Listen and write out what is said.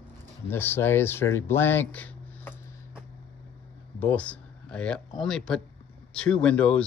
On this side is fairly blank. Both, I only put two windows.